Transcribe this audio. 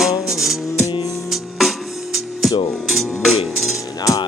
So when I